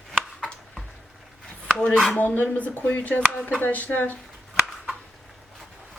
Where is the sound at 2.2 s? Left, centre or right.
Left.